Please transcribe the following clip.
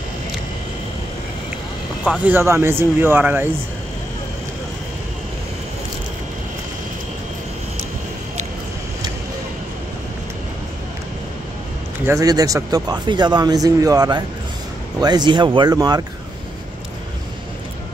काफ़ी ज़्यादा amazing view आ रहा है गाइस। जैसे कि देख सकते हो काफ़ी ज़्यादा अमेजिंग व्यू आ रहा है। तो गाइस ये है वर्ल्ड मार्क।